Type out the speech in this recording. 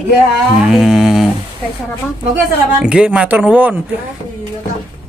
Ya. Kayak sarapan. Monggo sarapan. Nggih, matur nuwun.